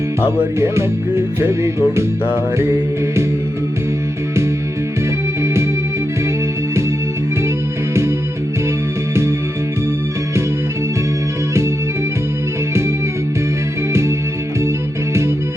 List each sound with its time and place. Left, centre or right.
0.6 s music: right